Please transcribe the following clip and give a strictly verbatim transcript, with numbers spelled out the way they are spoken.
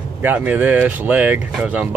Got me this leg because I'm